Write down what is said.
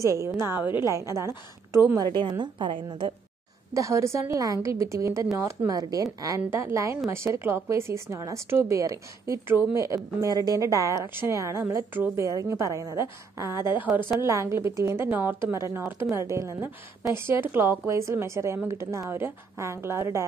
ചെയ്യുന്ന ആ ഒരു ലൈൻ, അതാണ് ട്രൂ മെറിഡിയൻ എന്ന് പറയുന്നത്. The horizontal angle between the north meridian and the line measured clockwise is known as true bearing. ഈ ട്രൂ മെറിഡിയന്റെ ഡയറക്ഷനെയാണ് നമ്മൾ ട്രൂ ബിയറിംഗ് പറയുന്നത്. അതായത് horizontal angle between the north meridian, north മെറിഡിയനിൽ നിന്ന് മെഷേർഡ് ക്ലോക്ക് വൈസിൽ മെഷർ ചെയ്യുമ്പോൾ കിട്ടുന്ന ആ ഒരു ആംഗിൾ, ആ ഒരു